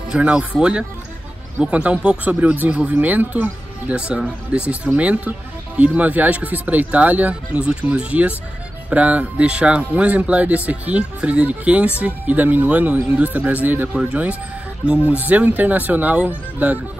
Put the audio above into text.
Jornal Folha. Vou contar um pouco sobre o desenvolvimento desse instrumento e de uma viagem que eu fiz para a Itália nos últimos dias para deixar um exemplar desse aqui, frederiquense e da Minuano, Indústria Brasileira de Acordeões, no Museu Internacional da